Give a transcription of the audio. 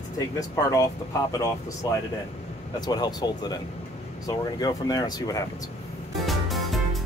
To take this part off, to pop it off, to slide it in. That's what helps hold it in. So we're going to go from there and see what happens.